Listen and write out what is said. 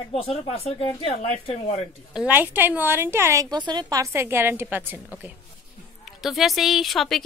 এক বছরের parcel guarantee আর life time warranty. Life time warranty আর এক বছরের পার্সেল গ্যারান্টি পাচ্ছেন। ওকে, তো ভিউয়ার্স, এই শপে।